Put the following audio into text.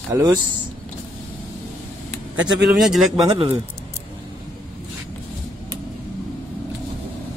Halus. Kaca filmnya jelek banget loh.